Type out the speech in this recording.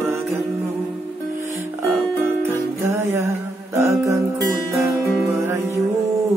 Apakan daya, takkan ku nak merayu.